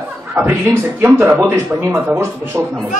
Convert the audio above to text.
Определимся, кем ты работаешь помимо того, что пришел к нам.